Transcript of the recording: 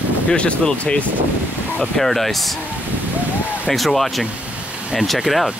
Here's just a little taste of paradise. Thanks for watching, and check it out.